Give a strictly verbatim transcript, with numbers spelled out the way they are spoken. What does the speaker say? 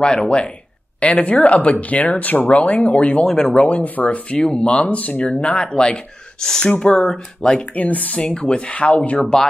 Right away. And if you're a beginner to rowing, or you've only been rowing for a few months and you're not like super like in sync with how your body